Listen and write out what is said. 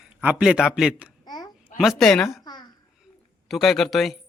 आपलेत आपलेत. मस्त आहे ना? तू काय करतोय?